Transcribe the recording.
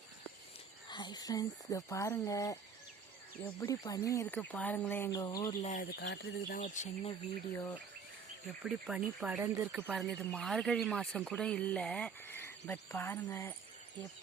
Hi friends, இதை பாருங்கள் எப்படி பனி இருக்குது பாருங்களேன் எங்கள் ஊரில். அது காட்டுறதுக்கு தான் ஒரு சின்ன வீடியோ. எப்படி பனி படர்ந்துருக்கு பாருங்கள். இது மார்கழி மாதம் கூட இல்லை, பட் பாருங்கள்.